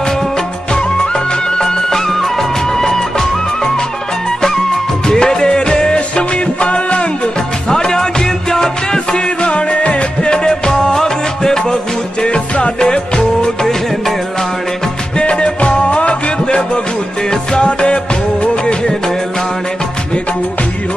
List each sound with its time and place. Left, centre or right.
1.6 s music: centre
4.4 s music: centre
5.9 s music: left
7.7 s music: left
9.4 s music: left
10.7 s music: centre
12.3 s music: left
12.8 s music of bollywood: left
15.1 s music: left